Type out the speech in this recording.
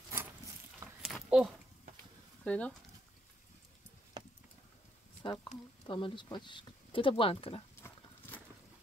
اوه. رینا. صبر کن تا من لوس پاکش کنم. تیتا بوند کنم.